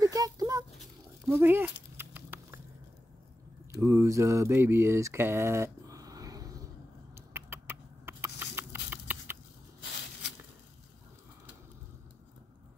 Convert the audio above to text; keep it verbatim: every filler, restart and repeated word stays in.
Cat, come on. Come over here. Who's the babyest cat?